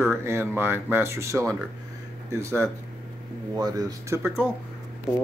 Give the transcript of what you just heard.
And my master cylinder. Is that what is typical?